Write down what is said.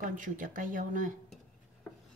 Koj ntsws cov kab yaub na.